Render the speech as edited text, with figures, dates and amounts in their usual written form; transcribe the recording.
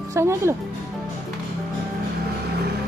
Soalnya iki lho.